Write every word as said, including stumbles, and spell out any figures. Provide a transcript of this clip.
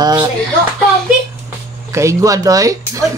Papi. Kaigwad oy.